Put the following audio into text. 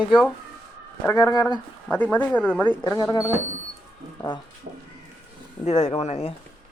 ഇറങ്ങ ഇറങ്ങ ഇറങ്ങ, മതി മതി, കയറുത് മതി, ഇറങ്ങ ഇറങ്ങ ഇറങ്ങ. ആ, എന്തിടാ ചെക്കൻ നീ?